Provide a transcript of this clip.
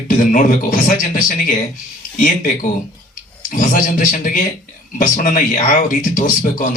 ಇದನ್ನು ನೋಡಬೇಕು. ಹೊಸ ಜನ್ರೇಷನ್ಗೆ ಏನು ಬೇಕು, ಹೊಸ ಜನ್ರೇಷನ್ಗೆ ಬಸವಣ್ಣನ ಯಾವ ರೀತಿ ತೋರಿಸ್ಬೇಕು ಅನ್ನೋ.